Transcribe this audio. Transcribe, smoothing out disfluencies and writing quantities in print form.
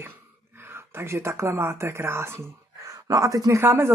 Takže takhle máte krásný. No a teď necháme.